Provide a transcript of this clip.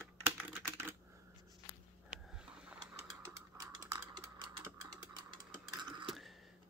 (no speech)